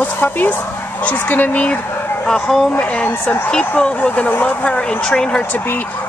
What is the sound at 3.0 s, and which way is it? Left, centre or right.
Speech, left.